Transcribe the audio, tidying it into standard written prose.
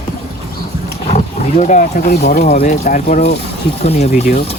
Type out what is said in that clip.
ভিডিওটা আশা করি বড় হবে, তারপরেও শিক্ষণীয় ভিডিও।